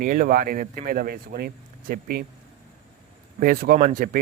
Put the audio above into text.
నీళ్లు వారి నెత్తి మీద వేసుకోమని చెప్పి.